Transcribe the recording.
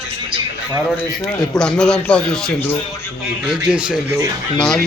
Forward చేసిన. ఇప్పుడు అన్న దాంట్లో చూసిండ్రు, ఏం చేసిండ్రు నాది.